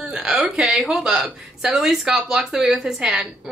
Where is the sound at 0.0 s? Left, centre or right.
Centre.